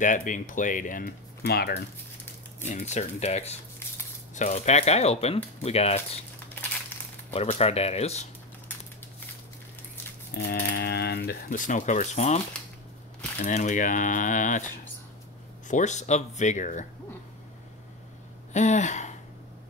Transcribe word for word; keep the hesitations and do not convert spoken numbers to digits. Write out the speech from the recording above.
That being played in Modern in certain decks. So pack I open, we got whatever card that is, and the Snow-Covered Swamp, and then we got Force of Vigor. Eh.